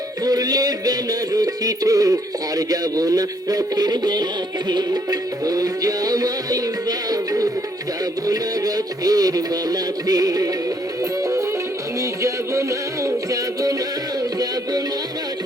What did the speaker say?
পড়লে বেনারসিতে, আর যাব না রথের মেলাতে। ও জামাই বাবু, যাব না রথের মেলাতে। আমি যাব না, যাব না, যাব না।